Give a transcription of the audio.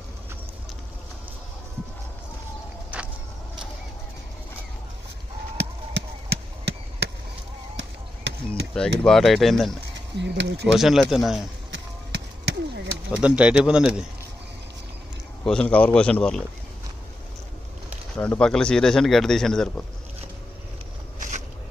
Packet బాగా tight అయిందండి. కోసండి అయితే వద్దండి, టైట్ అయిపోయిందండి ఇది. కోసండి, కవర్ కోసండి, పర్లేదు. రెండు పక్కల సీరేసండి, గడ్డ తీసండి, సరిపోతుంది.